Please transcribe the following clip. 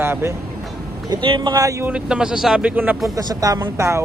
Grabe. Ito yung mga unit na masasabi ko napunta sa tamang tao.